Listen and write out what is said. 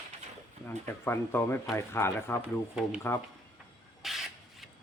หลังจากฟันตอไม้ไผ่ขาดแล้วครับ ดูคมครับ